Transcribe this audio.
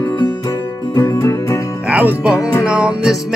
I was born on this